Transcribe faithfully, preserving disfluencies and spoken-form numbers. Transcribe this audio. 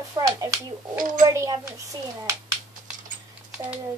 The front if you already haven't seen it. So.